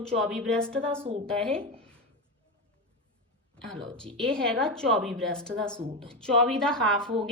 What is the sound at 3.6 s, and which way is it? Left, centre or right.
A woman's voice, centre.